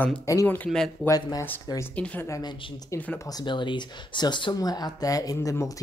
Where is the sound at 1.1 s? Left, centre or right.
Left.